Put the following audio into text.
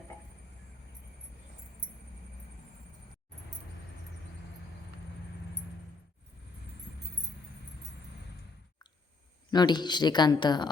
ನೋಡಿ, ಶ್ರೀಕಾಂತ್.